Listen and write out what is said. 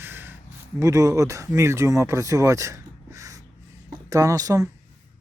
Буду від мільдіума працювати Таносом.